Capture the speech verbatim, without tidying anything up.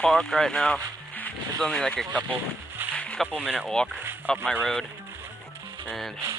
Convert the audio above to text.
Park right now. It's only like a couple, couple minute walk up my road, and.